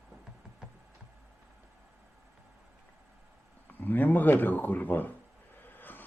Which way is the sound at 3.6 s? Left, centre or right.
Left.